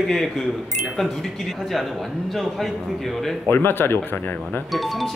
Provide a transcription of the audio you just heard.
그 약간 누리끼리 하지 않은 완전 화이트 계열의. 얼마짜리 옵션이야 이거는? 130.